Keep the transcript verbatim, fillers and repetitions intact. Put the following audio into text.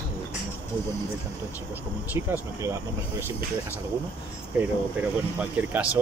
Eh, tenemos muy buen nivel tanto en chicos como en chicas, no quiero dar nombres porque siempre te dejas alguno, pero, pero bueno, en cualquier caso.